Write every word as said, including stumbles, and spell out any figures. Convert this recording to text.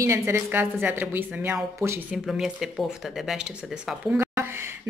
Bineînțeles că astăzi a trebuit să-mi iau, pur și simplu mi este poftă, de-abia aștept să desfac punga.